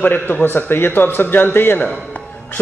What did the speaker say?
एक तो हो सकता है, ये तो आप सब जानते ही है ना।